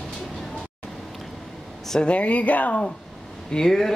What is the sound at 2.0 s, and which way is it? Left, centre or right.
Speech, left.